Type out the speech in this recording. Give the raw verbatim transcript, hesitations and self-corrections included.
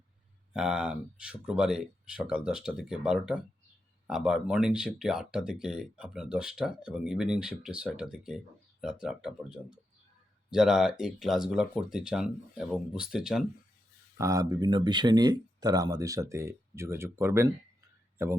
আহ, শুক্রবারে সকাল দশটা থেকে বারোটা, আবার মর্নিং শিফটে আটটা থেকে আপনার দশটা এবং ইভিনিং শিফটে ছয়টা থেকে রাত্রে আটটা পর্যন্ত। যারা এই ক্লাসগুলো করতে চান এবং বুঝতে চান আহ, বিভিন্ন বিষয় নিয়ে, তারা আমাদের সাথে যোগাযোগ করবেন। এবং।